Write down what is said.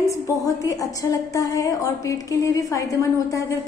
बहुत ही अच्छा लगता है और पेट के लिए भी फायदेमंद होता है। अगर